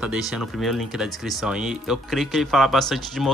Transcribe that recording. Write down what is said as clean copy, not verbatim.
Tá deixando o primeiro link da descrição aí. Eu creio que ele fala bastante de